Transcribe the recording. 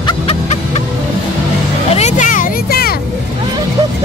Rita, Rita.